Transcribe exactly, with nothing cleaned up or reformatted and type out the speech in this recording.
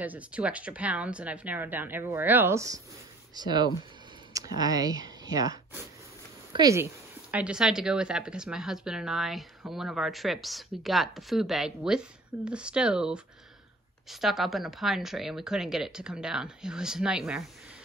Because it's two extra pounds and I've narrowed down everywhere else. So I, yeah, crazy. I decided to go with that because my husband and I, on one of our trips, we got the food bag with the stove stuck up in a pine tree and we couldn't get it to come down. It was a nightmare.